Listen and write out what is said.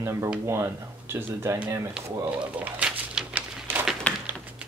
Number 1, which is the dynamic oil level.